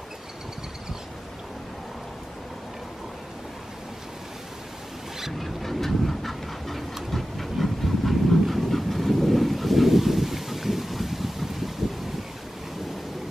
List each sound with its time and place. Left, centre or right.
5.4 s vehicle: centre
7.1 s train: centre